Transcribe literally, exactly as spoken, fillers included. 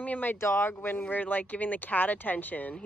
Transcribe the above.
Me and my dog when we're like giving the cat attention.